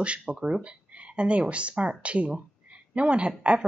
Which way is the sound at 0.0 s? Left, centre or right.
Right.